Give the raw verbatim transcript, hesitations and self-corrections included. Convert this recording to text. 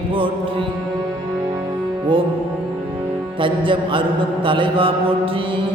போற்றி. ஓம் தஞ்சம் அருளும் தலைவா போற்றி.